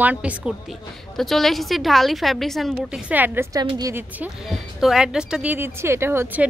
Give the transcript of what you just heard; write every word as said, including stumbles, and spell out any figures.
One piece kurti. তো চলে এসেছি ঢালি ফ্যাব্রিক্স অ্যান্ড বুটিক্সের। অ্যাড্রেসটা আমি দিয়ে দিচ্ছি। তো অ্যাড্রেসটা দিয়ে দিচ্ছি, এটা হচ্ছে।